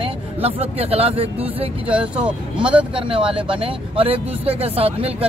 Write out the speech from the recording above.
नफरत के खिलाफ एक दूसरे की जो है सो मदद करने वाले बने और एक दूसरे के साथ मिलकर।